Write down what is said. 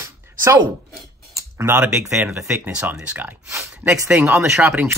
So, I'm not a big fan of the thickness on this guy. Next thing on the sharpening